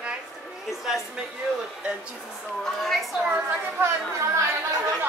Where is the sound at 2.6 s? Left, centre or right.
Centre.